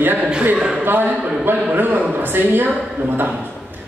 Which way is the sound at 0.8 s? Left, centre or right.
Right.